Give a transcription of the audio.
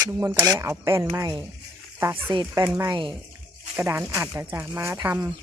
ลุงมนก็เลยเอาแป้นไม้ ตัดเศษแป้นไม้ กระดานอัดนะจ๊ะมาทำ